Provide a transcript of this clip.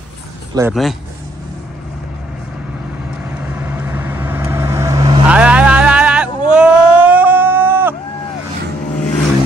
ल हेर्नु है। आयो आयो आयो आयो। ओ।